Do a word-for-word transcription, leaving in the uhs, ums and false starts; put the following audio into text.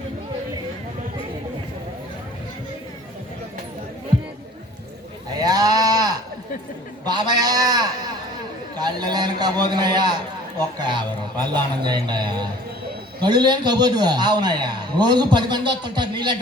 అయ్యా బాబాయ్, కళ్ళు లేని కబోదినయ్యా, ఒక్క యాభై రూపాయలు దానం చేయండి అయ్యా. కళ్ళు లేని కబోదువా? అవునయ్యా. రోజు పది మంది వస్తుంటారు నీలాంటి.